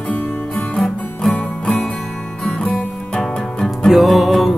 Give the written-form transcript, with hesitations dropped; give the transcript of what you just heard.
Your